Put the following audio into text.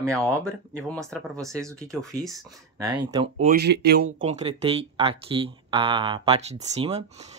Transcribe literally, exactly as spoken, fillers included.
Minha obra e vou mostrar para vocês o que que eu fiz, né? Então hoje eu concretei aqui a parte de cima.